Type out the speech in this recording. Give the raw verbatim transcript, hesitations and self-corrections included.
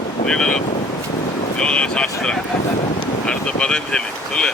Leader of yoga Shastra. அடுத்த பதஞ்சலி சொல்லு.